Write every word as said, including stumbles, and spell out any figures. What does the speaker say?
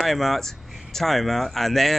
Time out, time out, and then.